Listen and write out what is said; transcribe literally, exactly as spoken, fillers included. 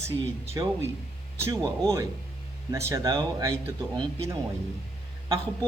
Si Joey Chua Uy na siya daw ay totoong Pinoy. Ako po.